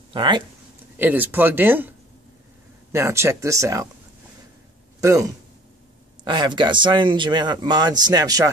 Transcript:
Alright, it is plugged in. Now check this out. Boom. I have got CyanogenMod Snapshot